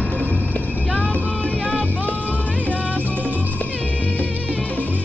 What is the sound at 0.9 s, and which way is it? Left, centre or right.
Vehicle, left.